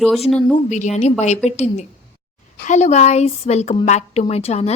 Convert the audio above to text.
రోజు నన్ను biryani భయపెట్టింది. Hello guys, welcome back to my channel.